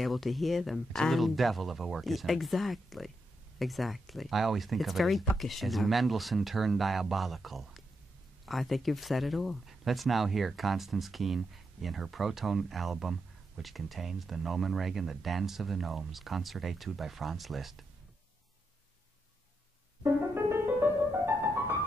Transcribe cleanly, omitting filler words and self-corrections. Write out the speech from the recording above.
Able to hear them. It's a little devil of a work, isn't it? Exactly. Exactly. I always think of it it's very puckish, as Mendelssohn turned diabolical. I think you've said it all. Let's now hear Constance Keene in her Protone album, which contains the Gnomenreigen, the Dance of the Gnomes, Concert Etude by Franz Liszt.